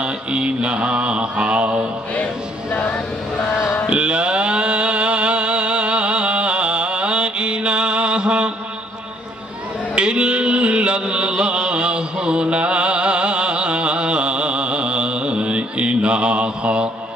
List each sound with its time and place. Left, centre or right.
0.0 s mantra: right
2.7 s vehicle: left
3.8 s a sound: right
9.9 s music: right